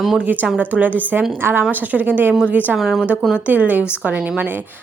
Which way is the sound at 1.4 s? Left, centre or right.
Right.